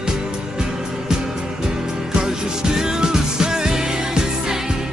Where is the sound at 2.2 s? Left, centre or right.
Centre.